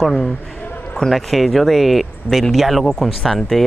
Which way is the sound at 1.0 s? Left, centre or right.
Centre.